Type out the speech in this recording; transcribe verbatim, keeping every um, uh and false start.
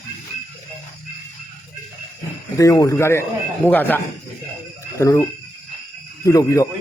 အတင်းရုံကိုလှူထားတဲ့မိုးကာစကျွန်တော်တို့ပြုလုပ်ပြီးတော့။